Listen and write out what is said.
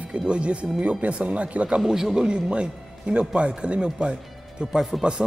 Fiquei 2 dias sem dormir, eu pensando naquilo, acabou o jogo, eu ligo, mãe, e meu pai? Cadê meu pai? Teu pai foi pra São